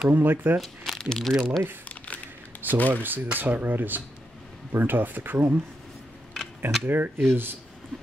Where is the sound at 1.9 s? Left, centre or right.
Left.